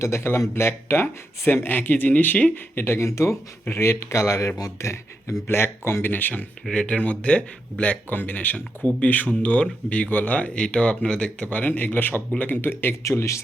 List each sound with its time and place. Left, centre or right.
0.0 s a man's voice: left
0.3 s speech: left
1.6 s speech: left
2.8 s speech: left
3.1 s speech: left
5.5 s speech: left
6.1 s speech: left
6.7 s speech: left
11.4 s speech: left
13.0 s speech: left